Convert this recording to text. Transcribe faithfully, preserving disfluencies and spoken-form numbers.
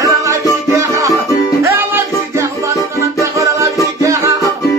É a live de guerra, é a live de guerra, o barão tá na terra, olha a live de guerra.